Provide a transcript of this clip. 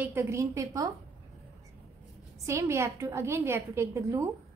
Take the green paper. Same, we have to take the glue.